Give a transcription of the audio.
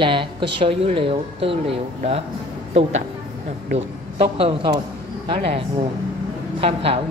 Là cơ sở dữ liệu, tư liệu để tu tập được tốt hơn thôi. Đó là nguồn tham khảo.